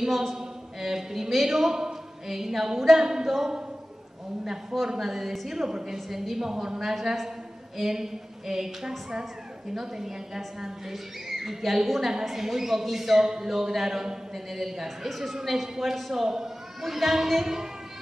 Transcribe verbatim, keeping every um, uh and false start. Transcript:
Eh, primero eh, inaugurando, o una forma de decirlo, porque encendimos hornallas en eh, casas que no tenían gas antes y que algunas hace muy poquito lograron tener el gas. Eso es un esfuerzo muy grande.